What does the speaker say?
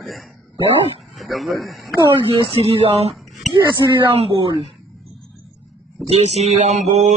बोल जय श्री राम, जय श्री राम बोल, जय श्री राम बोल।